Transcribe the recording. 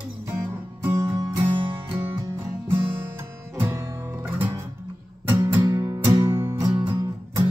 (no speech)